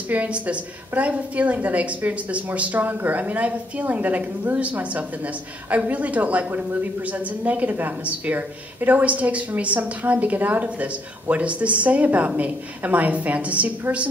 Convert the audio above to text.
Experience this, but I have a feeling that I experience this more stronger. I mean, I have a feeling that I can lose myself in this. I really don't like when a movie presents a negative atmosphere. It always takes for me some time to get out of this. What does this say about me? Am I a fantasy person?